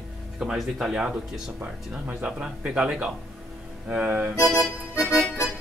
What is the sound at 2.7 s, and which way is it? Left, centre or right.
Speech, centre.